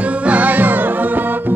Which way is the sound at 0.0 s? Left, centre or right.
Right.